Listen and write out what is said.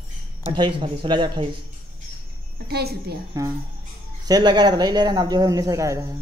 28 खाली, 16,028। 28 रुपया। हाँ, सेल लगा रहा था, ले ले रहे हैं अब जो है 19 का आया है।